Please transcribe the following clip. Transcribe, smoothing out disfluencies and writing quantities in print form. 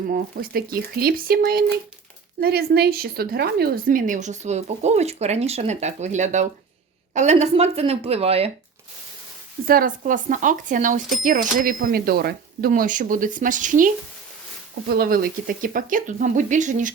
Ось такий хліб сімейний нарізний, 600 грамів, змінив вже свою упаковочку, раніше не так виглядав. Але на смак це не впливає. Зараз класна акція на ось такі рожеві помідори. Думаю, що будуть смачні. Купила великий такий пакет, тут, мабуть, більше, ніж